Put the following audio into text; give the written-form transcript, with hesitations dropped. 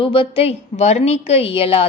ரூபத்தை வர்ணிக்க இயலாது.